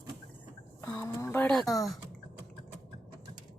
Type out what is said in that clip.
അമ്പട.